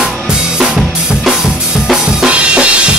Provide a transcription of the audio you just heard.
(no speech)